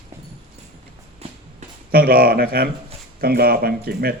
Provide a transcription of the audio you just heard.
ต้องรอนะครับ ต้องรอบางกี่เม็ด